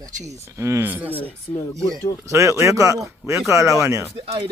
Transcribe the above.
Cheese. Smell good too. So what you call that one here?